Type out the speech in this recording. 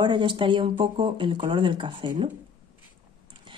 Ahora ya estaría un poco el color del café, ¿no?